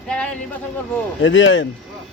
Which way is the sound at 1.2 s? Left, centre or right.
Left.